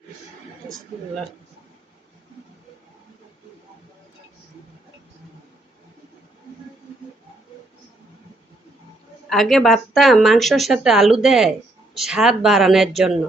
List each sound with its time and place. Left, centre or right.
9.3 s speech: centre